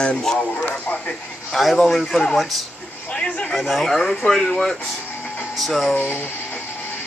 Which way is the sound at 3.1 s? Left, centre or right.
Left.